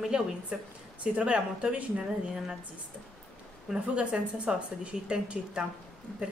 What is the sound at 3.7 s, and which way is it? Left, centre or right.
A woman's voice, right.